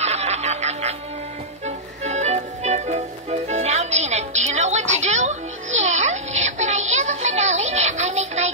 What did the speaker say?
Now, Tina, do you know what to do? Yes. When I have a finale, I make my